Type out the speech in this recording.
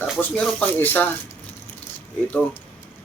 Tapos meron pang isa. Ito.